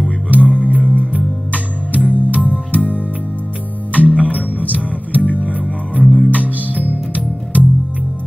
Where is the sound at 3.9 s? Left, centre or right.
Right.